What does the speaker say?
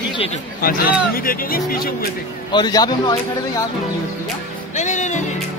पीछे थे। अच्छा। भूमि देखेंगे पीछे हुए थे। और जहाँ पे हम लोग आगे खड़े थे यहाँ से उठी उसकी क्या? नहीं नहीं नहीं नहीं।